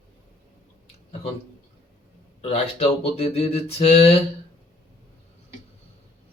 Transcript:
এখন রাইসটা উপর দিয়ে দিয়ে দিচ্ছে।